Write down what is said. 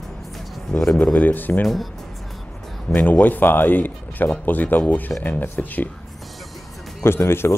Dovrebbero vedersi i menu. Menu Wi-Fi, c'è l'apposita voce NFC. Questo invece è lo